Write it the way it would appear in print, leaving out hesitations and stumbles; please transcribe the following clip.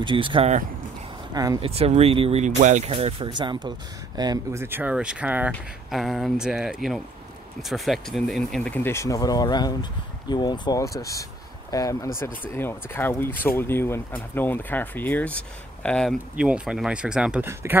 Used car, and it's a really, really well cared for example. It was a cherished car, and you know, it's reflected in the condition of it all around. You won't fault it. And I said, it's, you know, it's a car we've sold new and have known the car for years. You won't find a nicer example. The car